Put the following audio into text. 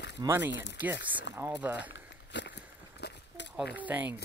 Money and gifts and all the things.